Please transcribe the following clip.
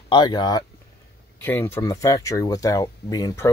I got came from the factory without being